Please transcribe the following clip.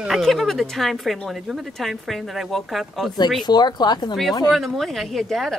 I can't remember the time frame, Lorna. Do you remember the time frame that I woke up? Oh, It was like 4 o'clock in the morning. 3 or 4 in the morning. I hear Dad.